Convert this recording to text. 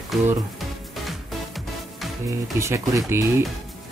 Oke, di security.